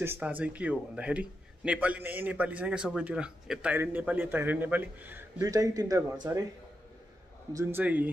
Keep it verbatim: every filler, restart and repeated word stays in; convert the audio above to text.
विशेषता चाहिँ के हो भन्दाखेरि नेपाली नै नेपाली छ क्या सबैतिर। यता हेऱ्यो नेपाली, यता हेऱ्यो नेपाली। दुइटा कि तिनवटा घर छ अरे जुन चाहिँ।